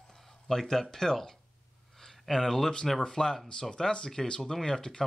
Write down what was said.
Like that pill. And an ellipse never flattens. So if that's the case, well, then we have to come